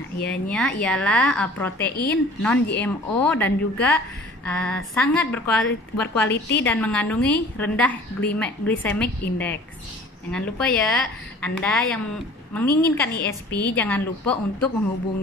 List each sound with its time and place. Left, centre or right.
0.3 s a woman's voice: centre
13.1 s a woman's voice: left
13.7 s a woman's voice: centre